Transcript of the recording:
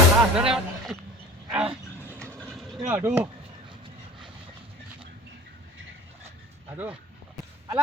હા, એ આઢો. આઢો.